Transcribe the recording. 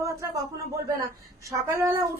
কথাবার্তা কখনো বলবে না। সকালবেলা।